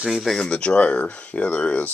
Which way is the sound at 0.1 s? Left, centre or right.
Centre.